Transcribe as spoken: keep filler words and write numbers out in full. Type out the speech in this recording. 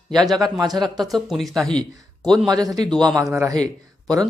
या जगात माझ्या रक्ताचं कुणीच नाही. कोण माझ्यासाठी दुवा मागणार आहे? परंतु.